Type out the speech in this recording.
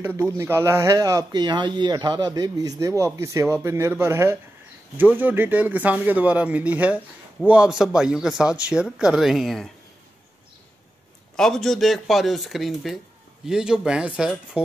Litre दूध निकाला है आपके यहाँ, ये 18 दे 20 दे, वो आपकी सेवा पे निर्भर है। जो जो डिटेल किसान के द्वारा मिली है वो आप सब भाइयों के साथ शेयर कर रहे हैं। अब जो देख पा रहे हो स्क्रीन पे, ये जो भैंस है।